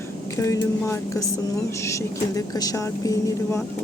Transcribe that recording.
Köylü markasının şu şekilde kaşar peyniri var.